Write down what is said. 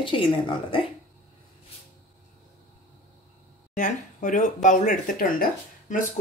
ചെയ്യുന്നതെന്നുള്ളത്. ഞാൻ ഒരു ബൗൾ എടുത്തിട്ടുണ്ട്. നമ്മൾ